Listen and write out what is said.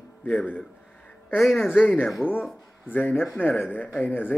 Diyebilir. Eyne Zeynebu? Zeynep nerede? Eyne.